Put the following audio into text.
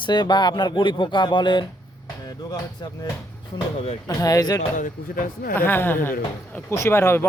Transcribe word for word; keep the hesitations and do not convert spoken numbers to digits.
বা আপনার গুড়ি পোকা বলেন, হ্যাঁ, ডোগা হচ্ছে আপনার সুন্দর হবে আর কি। হ্যাঁ, এই যে পাতা যে কুশিটা আছে না, এটা সুন্দর হ্যাঁ হ্যাঁ হ্যাঁ বের হবে। কুশি বাইর হবে।